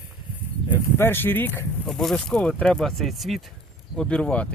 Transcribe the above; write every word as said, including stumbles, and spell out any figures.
В перший рік обов'язково треба цей цвіт обірвати.